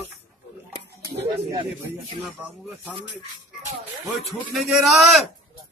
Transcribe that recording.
भैया तुम्हारे बाबू के सामने कोई छूट नहीं दे रहा है।